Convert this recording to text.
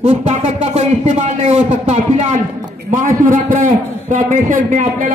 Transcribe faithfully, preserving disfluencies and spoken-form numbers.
उस ताकत का कोई इस्तेमाल नहीं हो सकता. फिलहाल महाशिवरात्र का मैसेज में आपल्याला.